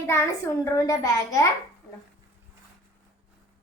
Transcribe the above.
ഇതാണ് ശുണ്ട്രുവിന്റെ ബാഗ്.